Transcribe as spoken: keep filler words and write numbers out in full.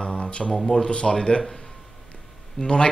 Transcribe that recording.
diciamo, molto solide. Non hai